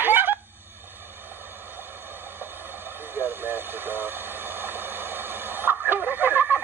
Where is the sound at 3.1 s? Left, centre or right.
Right.